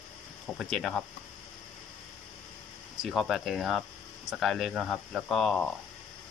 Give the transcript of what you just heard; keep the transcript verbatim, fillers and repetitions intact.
หกพันเจ็ดร้อย นะครับ สี่ core แปด thread นะครับ Skylake นะครับ แล้วก็